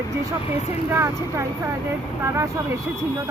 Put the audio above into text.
যেসব পেশেন্টরা আছে টাইফয়েডের, তারা সব এসেছিল।